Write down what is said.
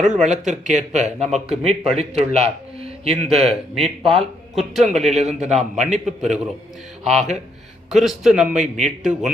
அருள் வளத்திற்கேற்ப நமக்கு மீட்பளித்துள்ளார். இந்த மீட்பால் குற்றங்களிலிருந்து நாம் மன்னிப்பு பெறுகிறோம். ஆக கிறிஸ்து நம்மை மீட்டு.